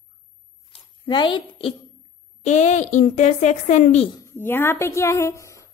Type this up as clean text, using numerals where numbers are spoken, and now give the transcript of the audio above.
Right? A intersection B, यहाँ पे क्या है?